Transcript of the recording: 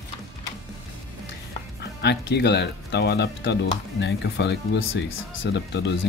Aqui, galera, tá o adaptador, né, que eu falei com vocês. Esse adaptadorzinho.